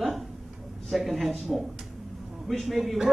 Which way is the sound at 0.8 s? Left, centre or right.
Centre.